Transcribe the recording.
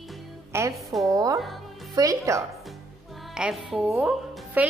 F for filter. F for filter.